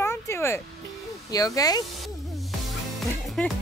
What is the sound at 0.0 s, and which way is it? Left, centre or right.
Music, centre.